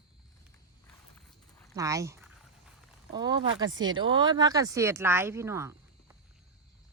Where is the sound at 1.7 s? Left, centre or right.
Centre.